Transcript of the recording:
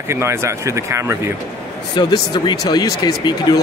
Recognize that through the camera view. So this is a retail use case, but you can do a